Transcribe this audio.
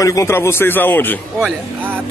Encontrar vocês aonde? Olha,